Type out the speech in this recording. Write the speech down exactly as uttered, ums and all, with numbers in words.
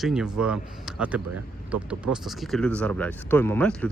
В А Т Б. Тобто просто скільки люди заробляють. В той момент люди.